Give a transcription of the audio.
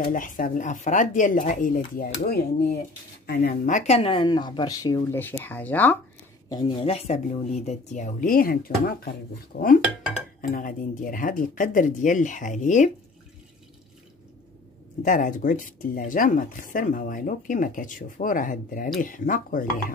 على حساب الافراد ديال العائلة ديالو، يعني أنا ما كنعبر شي ولا شي حاجة، يعني على حساب الوليدات ديالي. هانتوما نقرب لكم، أنا غادي ندير هاد القدر ديال الحليب، دارها تقعد في الثلاجة ما تخسر ما والو. كما كتشوفوا راه الدراري حماقوا عليها.